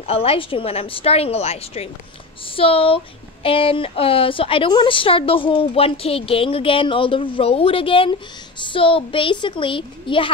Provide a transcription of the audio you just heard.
A live stream when I'm starting a live stream. So I don't want to start the whole 1K gang again, all the road again. So basically, you